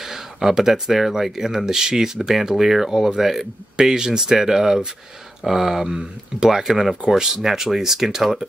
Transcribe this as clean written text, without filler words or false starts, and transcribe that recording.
But that's there, like, and then the sheath, the bandolier, all of that beige instead of black, and then of course naturally skin